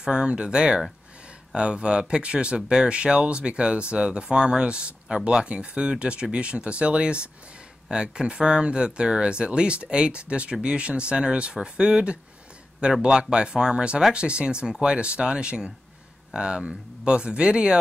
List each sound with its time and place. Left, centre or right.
0.0 s speech: centre